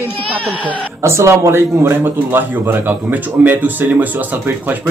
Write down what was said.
السلام علیکم ورحمۃ اللہ وبرکاتہ۔ مےٚ چھُ اُمید تُہۍ سٲلِم ٲسِو اَصٕل پٲٹھۍ، خۄش پٲٹھۍ۔